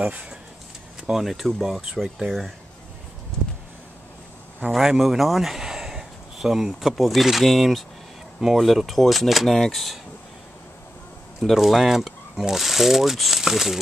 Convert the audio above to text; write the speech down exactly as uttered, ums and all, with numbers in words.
On a two box right there. All right, moving on. Some couple of video games, more little toys, knickknacks, little lamp, more cords. This is